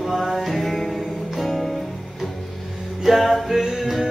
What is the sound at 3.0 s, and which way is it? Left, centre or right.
Music, centre.